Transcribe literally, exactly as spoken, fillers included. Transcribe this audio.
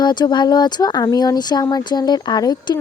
আছো, ভালো আছো। আমি অনিশা, আমার চ্যানেলের আরও একটি।